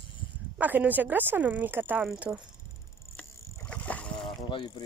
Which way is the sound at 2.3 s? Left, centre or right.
Right.